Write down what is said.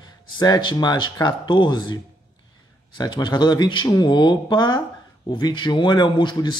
7 mais 14. 7 mais 14 é 21. Opa! O 21 ele é um múltiplo de